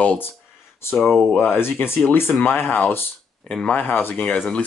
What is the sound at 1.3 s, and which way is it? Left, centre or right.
Speech, left.